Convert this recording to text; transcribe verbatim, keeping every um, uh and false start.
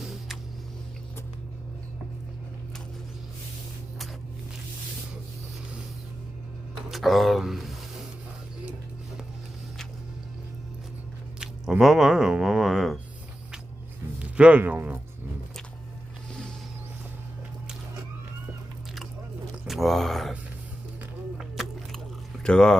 음, 어마어마해, 어마어마해. 음, 진짜 나오네요. 음. 와, 제가.